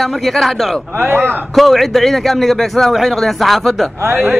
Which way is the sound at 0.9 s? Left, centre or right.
Right.